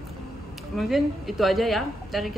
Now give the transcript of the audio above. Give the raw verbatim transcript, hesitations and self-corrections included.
Mungkin itu aja ya dari.